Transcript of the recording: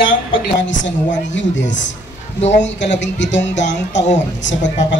Ang paglaban ni San Juan Eudes noong 1700 taon sa pagpapalaki.